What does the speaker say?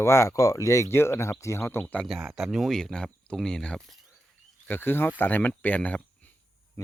ว่าก็เหลืออีกเยอะนะครับ ที่เขาต้องตัดหญ้าตัดยูอีกนะครับ ตรงนี้นะครับ ก็คือเขาตัดให้มันเปลี่ยนนะครับ